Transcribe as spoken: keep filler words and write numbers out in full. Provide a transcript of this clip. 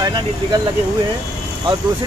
Banner illegal लगे हुए हैं और दूसरी।